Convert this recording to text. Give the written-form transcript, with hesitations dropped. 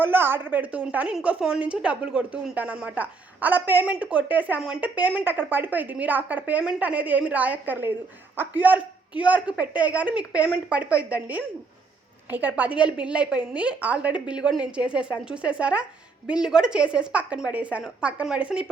ఫోన్లో ఆర్డర్ పెడుతూ ఉంటాను, ఇంకో ఫోన్ నుంచి డబ్బులు కొడుతూ ఉంటాను అనమాట. అలా పేమెంట్ కొట్టేసాము అంటే పేమెంట్ అక్కడ పడిపోయింది. మీరు అక్కడ పేమెంట్ అనేది ఏమి రాయక్కర్లేదు. ఆ క్యూఆర్కి పెట్టేయగానే మీకు పేమెంట్ పడిపోయిద్దండి. ఇక్కడ 10,000 బిల్ అయిపోయింది. ఆల్రెడీ బిల్ కూడా నేను చేసేసాను, చూసేసారా? బిల్లు కూడా చేసేసి పక్కన పడేసాను. ఇప్పుడు.